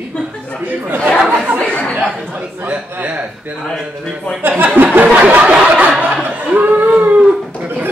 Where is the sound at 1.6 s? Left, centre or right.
Left.